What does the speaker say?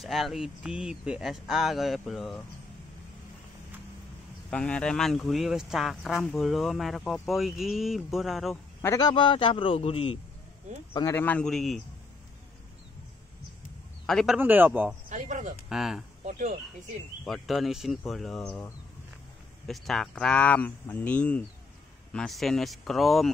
LED BSA kaya bolo. Pengereman guri wis cakram bolo, merek apa iki? Mbok ora roh. Merek apa cah bro guri? Pengereman guri iki. Kalipermu gawe apa? Kaliper to? Ha. Padha Nissin. Padha Nissin bolo. Wis cakram, mening. Mesin wis krom.